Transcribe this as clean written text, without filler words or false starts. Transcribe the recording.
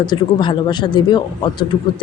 যতটুকু ভালোবাসা দেবে অতটুকুতে।